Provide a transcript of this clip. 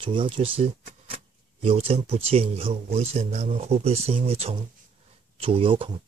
主要就是油针不见以后，我一直很纳闷，会不会是因为从主油孔。